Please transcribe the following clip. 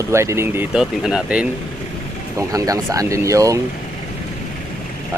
Widening dito, tingnan natin kung hanggang saan din yung